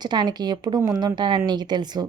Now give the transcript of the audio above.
ఎప్పుడూ ముందుంటానని నీకు తెలుసు.